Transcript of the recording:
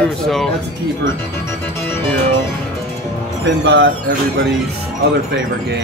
So that's a keeper. You know, Pinbot, everybody's other favorite game.